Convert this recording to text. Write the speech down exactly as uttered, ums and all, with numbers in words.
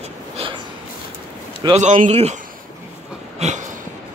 Biraz andırıyor.